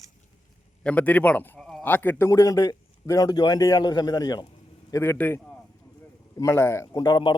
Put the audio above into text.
എമ്പത്തിരിപ്പാടം ആ കെട്ടും കൂടി കണ്ട് ഇതിനോട് ജോയിൻ ചെയ്യാനുള്ള ഒരു സംവിധാനം ചെയ്യണം. ഏത് കെട്ട്? നമ്മളെ കുണ്ടാടമ്പാടം.